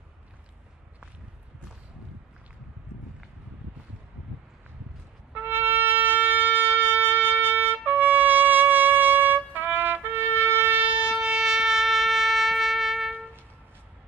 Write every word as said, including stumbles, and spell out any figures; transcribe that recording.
(no speech)